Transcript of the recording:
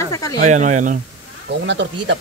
Ah, ya no, ya no. Con una tortillita.